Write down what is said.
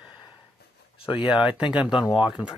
So yeah, I think I'm done walking for